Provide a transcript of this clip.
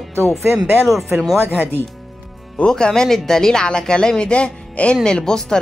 وفين بالور في المواجهة دي. وكمان الدليل على كلامي ده ان البوستر.